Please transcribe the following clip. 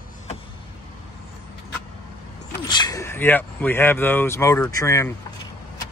Yep, we have those Motor Trend.